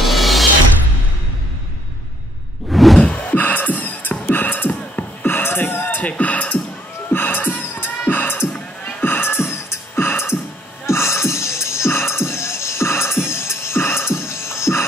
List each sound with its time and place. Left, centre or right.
0.0 s music: centre
2.7 s whoosh: centre
3.0 s beatboxing: left
5.2 s a sound: left
5.9 s beatboxing: left
7.1 s a sound: left
8.1 s music: left
8.8 s beatboxing: left
10.9 s music: left